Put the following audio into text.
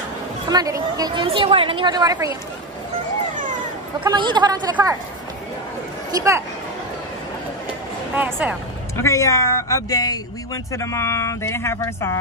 Come on, Duty. Let me see your water. Let me hold your water for you. Well, come on, you need to hold on to the cart. Keep up. Bad self. Okay, you all, update. We went to the mall. They didn't have her size.